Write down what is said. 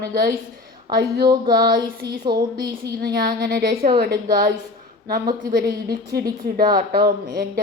Guys. അയ്യോ guys, ഈ സോംബീസിൽ നിന്ന് ഞാൻ അങ്ങനെ രക്ഷപ്പെടും ഗായ്സ്. നമുക്കിവരെ ഇടിച്ചിടിച്ചിടാട്ടോ. എന്റെ.